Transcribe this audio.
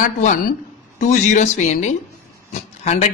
1 2 zeros వేయండి, 100.